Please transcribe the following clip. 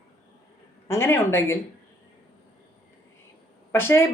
അങ്ങനെ ഉണ്ടെങ്കിൽ പക്ഷേ.